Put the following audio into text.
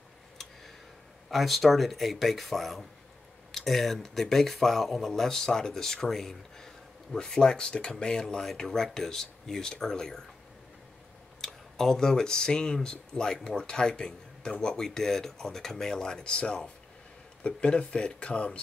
I've started a Bakefile, and the Bakefile on the left side of the screen reflects the command line directives used earlier. Although it seems like more typing than what we did on the command line itself, the benefit comes